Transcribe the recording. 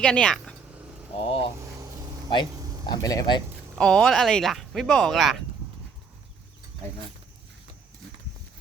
กันเนี่ย อ๋อ ไป ตามไปเลยไป อ๋อ อะไรล่ะ ไม่บอกล่ะ ไปมา